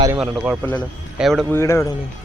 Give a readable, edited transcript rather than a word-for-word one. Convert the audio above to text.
കാര്യം പറഞ്ഞിട്ട് കുഴപ്പമില്ലല്ലോ. എവിടെ വീട് എവിടെയാണ്?